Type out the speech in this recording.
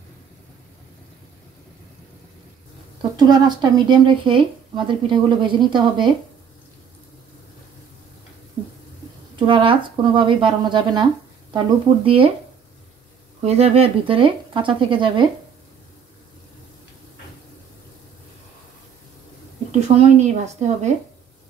তো চুলার আঁচটা মিডিয়াম রেখেই আমাদের পিঠাগুলো ভেজে নিতে হবে। চুলার আঁচ কোনোভাবেই বাড়ানো যাবে না, তাহলে উপর দিয়ে হয়ে যাবে আর ভিতরে কাঁচা থেকে যাবে। একটু সময় নিয়ে ভাজতে হবে।